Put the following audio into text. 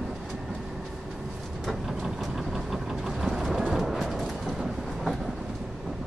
(no speech)